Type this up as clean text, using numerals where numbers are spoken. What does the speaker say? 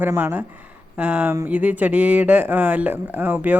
മനോഹരമാണ്. ഇത് ചെടിയുടെ ഉപയോഗം.